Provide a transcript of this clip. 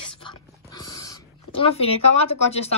În fine, cam atât cu acesta.